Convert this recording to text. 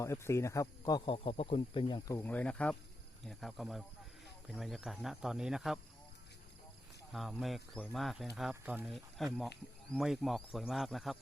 FC นะครับ ก็ขอขอบพระคุณเป็นอย่างสูงเลยนะครับนี่นะครับก็มา เป็นบรรยากาศณตอนนี้นะครับ เมฆสวยมากเลยนะครับ ตอนนี้ไอ้ยหมอกเมฆหมอกสวยมากนะครับ